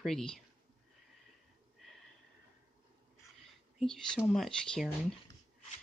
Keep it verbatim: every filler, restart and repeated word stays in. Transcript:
Pretty. Thank you so much, Karen.